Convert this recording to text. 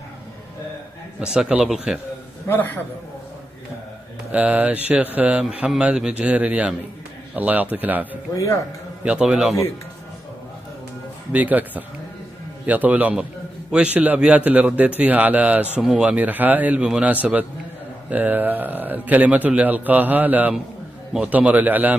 مساك الله بالخير. مرحبا. الشيخ محمد بن جهير اليامي، الله يعطيك العافية. وياك. يا طويل العمر. بيك أكثر يا طويل العمر. وإيش الأبيات اللي رديت فيها على سمو أمير حائل بمناسبة الكلمة اللي ألقاها لمؤتمر الإعلام؟